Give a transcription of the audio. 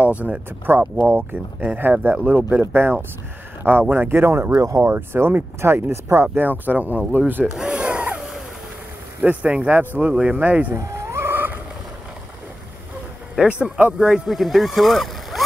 Causing it to prop walk and have that little bit of bounce when I get on it real hard. So let me tighten this prop down because I don't want to lose it. This thing's absolutely amazing. There's some upgrades we can do to it.